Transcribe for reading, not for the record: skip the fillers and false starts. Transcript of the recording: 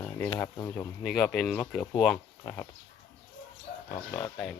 นี่นะครับท่านผู้ชมนี่ก็เป็นมะเขือพวงนะครับ ออกดอกแต่ง